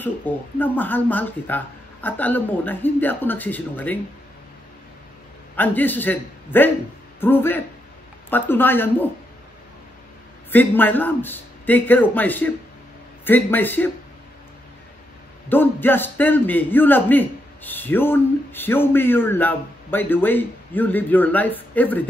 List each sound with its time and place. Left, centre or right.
0.0 s a man's voice: centre
5.6 s a man's voice: centre
10.5 s a man's voice: centre
15.5 s a man's voice: centre